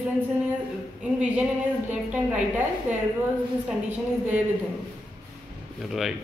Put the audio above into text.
Difference in vision in his left and right eye, there was this condition is there with him. Right.